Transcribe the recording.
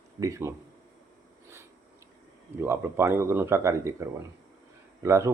ડીશમાં. જો આપણે પાણી વગરનું શાક આ રીતે કરવાનું. એટલે આ શું?